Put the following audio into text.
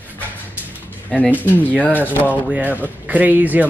And then in here as well, we have a crazy